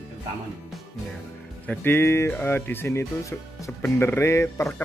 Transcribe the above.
Terutama nih. Ya. Jadi di sini tuh sebenarnya terkenal.